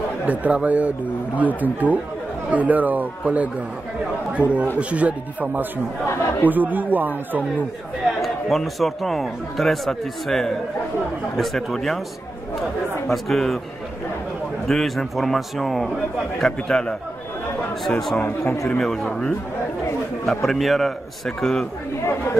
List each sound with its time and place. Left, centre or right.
0.2 s speech: right
4.4 s speech: left
4.7 s speech: right
6.0 s speech: left
6.5 s speech: right
8.2 s a man's voice: centre
13.1 s a man's voice: centre
14.7 s a man's voice: centre
20.2 s a man's voice: centre
22.0 s speech: left